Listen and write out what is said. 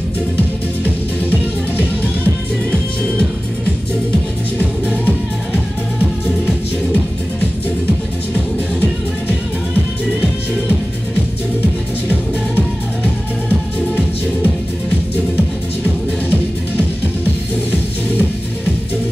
Do what you wanna do. Do what you wanna do. Do what you want. Do what you wanna do. Do what you wanna do. Do what you wanna do. Do what you wanna do.